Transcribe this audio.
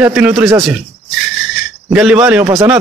Tiene autorización. قال لي vale, no pasa nada.